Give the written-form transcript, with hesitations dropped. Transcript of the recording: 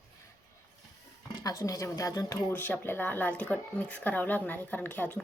अजून ह्याच्यामध्ये अजून थोडीशी आपल्याला लाल तिखट मिक्स करावं लागणार आहे, कारण की अजून.